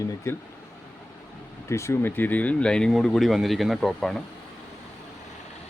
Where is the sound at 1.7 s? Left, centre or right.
Left; by 4.2 s centre.